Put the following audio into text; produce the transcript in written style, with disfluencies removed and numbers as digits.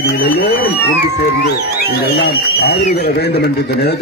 நீங்கள் எல்லோரும் ஒன்று சேர்ந்து நீங்கள் எல்லாம் ஆதரவு தர வேண்டும் என்று இந்த நேரத்தில்.